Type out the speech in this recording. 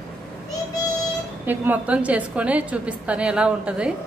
మీకు మొత్తం చేసుకొని చూపిస్తాను ఎలా ఉంటుంది.